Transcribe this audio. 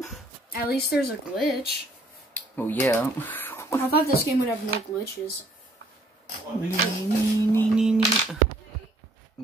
At least there's a glitch. Oh, yeah. I thought this game would have no glitches.